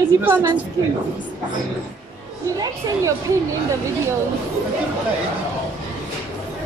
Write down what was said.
You pronounce king. You like saying your pin in the video.